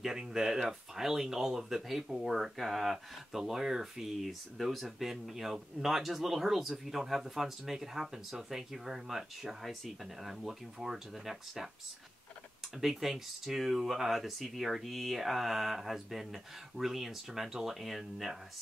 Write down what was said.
Getting the filing all of the paperwork, the lawyer fees, those have been, you know, not just little hurdles if you don't have the funds to make it happen. So thank you very much, HiSEEP, and I'm looking forward to the next steps. A big thanks to the CVRD has been really instrumental in